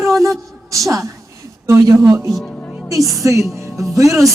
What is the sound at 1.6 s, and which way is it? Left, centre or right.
Speech, right.